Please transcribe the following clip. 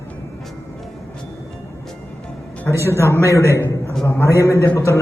പരിശുദ്ധ അമ്മയുടെ അഥവാ മറിയമ്മിന്റെ പുത്രൻ.